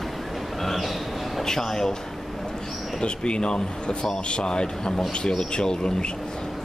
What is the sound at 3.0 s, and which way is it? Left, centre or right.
Speech, left.